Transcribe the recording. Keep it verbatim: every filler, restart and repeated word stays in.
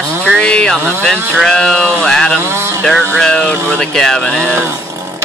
Tree on the fence row, Adams dirt road where the cabin is.